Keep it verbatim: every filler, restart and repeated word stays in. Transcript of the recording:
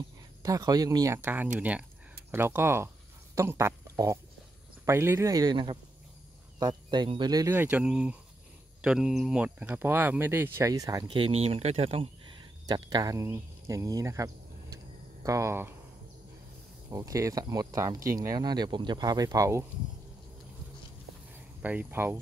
ถ้าเขายังมีอาการอยู่เนี่ย เราก็ต้องตัดออก ไปเรื่อยๆเลยนะครับ ตัดแต่งไปเรื่อยๆจน จนหมดนะครับ เพราะว่าไม่ได้ใช้สารเคมีมันก็จะต้อง จัดการอย่างนี้นะครับ ก็ โอเคหมดสามกิ่งแล้วนะ เดี๋ยวผมจะพาไปเผา ไปเผา